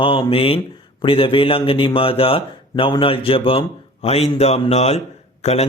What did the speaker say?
ஆமேன். புனித வேளாங்கண்ணி மாதா நவநாள் ஜெபம் 5ஆம் நாள்.